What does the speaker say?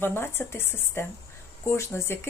12 систем, кожна з яких